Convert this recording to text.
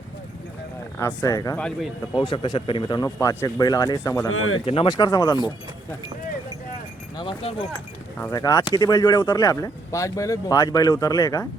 असं आहे का? पाच बैल. तर पाहू शकता शेतकरी मित्रांनो, पाच एक बैल आले समाधान भाऊ त्यांचे. नमस्कार समाधान भाऊ. नमस्कार भाऊ. असं आहे का? आज किती बैल जोडे उतरले आपले? पाच बैल. पाच बैल उतरले का?